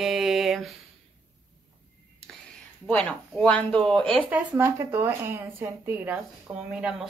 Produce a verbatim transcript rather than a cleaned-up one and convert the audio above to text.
Eh, bueno, cuando esta es más que todo en centígrados, como miramos.